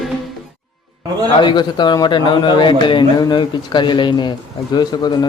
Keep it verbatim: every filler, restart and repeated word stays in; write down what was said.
આવી ગયો છે તમારા માટે નવી નવી વેરાયટી લઈને, નવી નવી પિચકારી લઈને. આ જોઈ શકો છો.